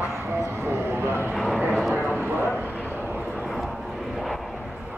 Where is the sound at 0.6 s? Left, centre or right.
Right.